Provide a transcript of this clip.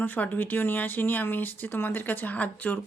Short video নিয়ে আসিনি, আমি এসেছি তোমাদের কাছে হাত জোর।